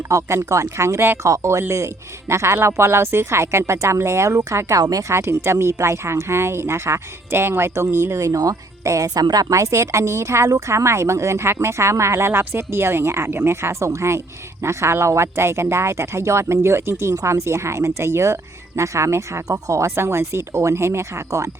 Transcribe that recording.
ออกกันก่อนครั้งแรกขอโอนเลยนะคะ เราพอเราซื้อขายกันประจำแล้วลูกค้าเก่าแม่ค้าถึงจะมีปลายทางให้นะคะ แจ้งไว้ตรงนี้เลยเนาะแต่สำหรับไม้เซตอันนี้ถ้าลูกค้าใหม่บังเอิญทักแม่ค้ามาแล้วรับเซตเดียวอย่างเงี้ยอ่ะเดี๋ยวแม่ค้าส่งให้นะคะ เราวัดใจกันได้ แต่ถ้ายอดมันเยอะจริง ๆ ความเสียหายมันจะเยอะนะคะแม่ค้าก็ขอสงวนสิทธิ์โอนให้แม่ค้าก่อน